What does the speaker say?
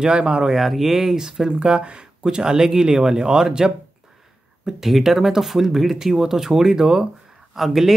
Enjoy मारो यार, ये इस फिल्म का कुछ अलग ही लेवल है। और जब थिएटर में तो फुल भीड़ थी वो तो छोड़ ही दो, अगले।